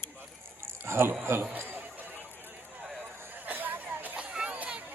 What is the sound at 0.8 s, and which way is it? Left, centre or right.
Speech, right.